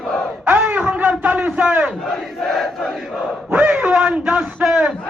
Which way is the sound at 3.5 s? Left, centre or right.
Right.